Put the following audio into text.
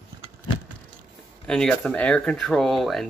And you got some air control and